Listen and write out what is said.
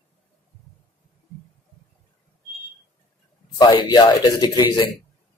5, yeah, it is decreasing.